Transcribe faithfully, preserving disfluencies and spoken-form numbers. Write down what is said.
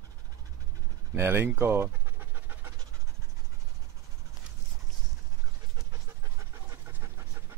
Nelinko.